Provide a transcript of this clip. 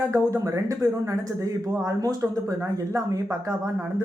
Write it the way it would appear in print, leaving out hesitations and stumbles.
கௌதம் ரெண்டு பேரும் நினைச்சது இப்போ ஆல்மோஸ்ட் வந்து பார்த்தீங்கன்னா எல்லாமே பக்காவா நடந்து.